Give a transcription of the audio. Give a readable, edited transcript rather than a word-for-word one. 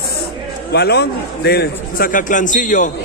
Balón de Zacatlancillo.